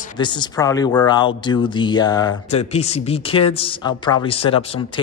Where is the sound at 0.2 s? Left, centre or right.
Centre.